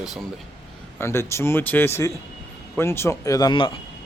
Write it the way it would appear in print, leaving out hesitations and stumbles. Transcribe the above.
ఉంది. అంటే చిమ్ము చేసి కొంచెం ఏదన్నా.